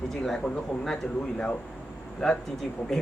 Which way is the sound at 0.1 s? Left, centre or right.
Centre.